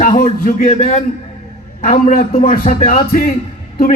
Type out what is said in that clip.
সাহস জুগিয়ে দেন, আমরা তোমার সাথে আছি, তুমি।